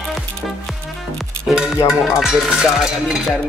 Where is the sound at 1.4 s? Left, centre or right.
Centre.